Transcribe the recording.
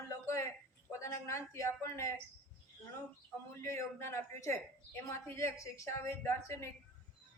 લોકોએ પોતાના જ્ઞાનથી આપણને ઘણું અમૂલ્ય યોગદાન આપ્યું છે. એમાંથી જ એક શિક્ષાવિદ, દાર્શનિક.